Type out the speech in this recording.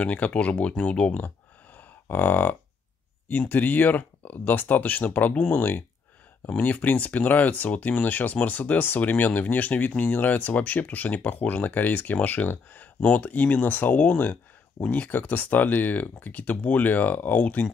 Наверняка тоже будет неудобно. Интерьер достаточно продуманный. Мне, в принципе, нравится вот именно сейчас Mercedes современный. Внешний вид мне не нравится вообще, потому что они похожи на корейские машины. Но вот именно салоны у них как-то стали какие-то более аутентичные.